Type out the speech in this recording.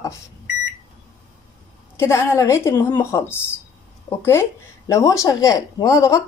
كده أنا لغيت المهمة خالص. Okay، لو هو شغال وأنا ضغطت.